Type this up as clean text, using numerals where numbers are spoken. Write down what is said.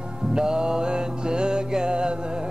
Knowing together.